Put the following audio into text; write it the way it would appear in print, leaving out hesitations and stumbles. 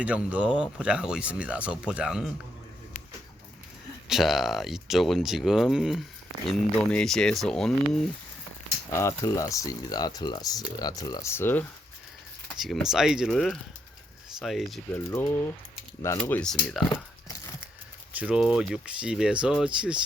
정도 포장하고 있습니다. 소포장. 자, 이쪽은 지금 인도네시아에서 온 아틀라스입니다. 아틀라스. 지금 사이즈별로 나누고 있습니다. 주로 60에서 70.